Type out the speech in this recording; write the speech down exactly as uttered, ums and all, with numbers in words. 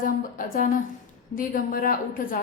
जाण दिगंबरा उठ.